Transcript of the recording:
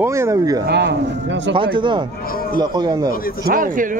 Bormi yana uyga? Ha. Qanchadan ular qolganlari? Har xil.